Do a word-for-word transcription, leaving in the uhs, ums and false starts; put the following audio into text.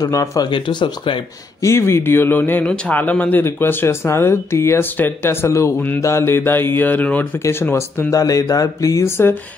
Do not forget to subscribe. ఈ వీడియోలో నేను చాలామంది రిక్వెస్ట్ చేస్తున్నారు, టీఎస్ టెట్ అసలు ఉందా లేదా, ఇయర్ నోటిఫికేషన్ వస్తుందా లేదా, ప్లీజ్.